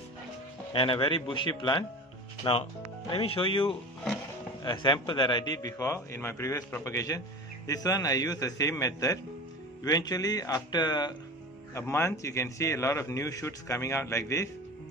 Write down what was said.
and a very bushy plant. Now let me show you a sample that I did before in my previous propagation. This one I use the same method. Eventually after a month you can see a lot of new shoots coming out like this.